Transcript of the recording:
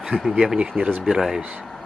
Я в них не разбираюсь.